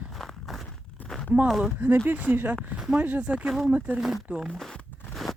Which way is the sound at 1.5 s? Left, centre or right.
Centre.